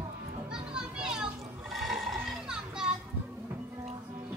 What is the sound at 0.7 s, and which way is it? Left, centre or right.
Children playing, centre.